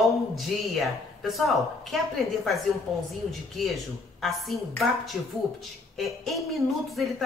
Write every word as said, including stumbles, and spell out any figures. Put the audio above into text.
Bom dia! Pessoal, quer aprender a fazer um pãozinho de queijo assim, vapt-vupt? É, em minutos ele tá